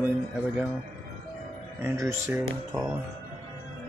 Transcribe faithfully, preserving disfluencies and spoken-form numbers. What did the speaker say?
Abigail, Andrew, Sarah, Tyler.